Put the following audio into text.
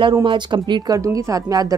Room आज complete कर दूंगी, साथ में आज।